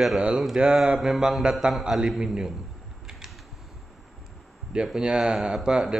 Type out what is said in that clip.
Barrel dia memang datang aluminium. Dia punya apa, dia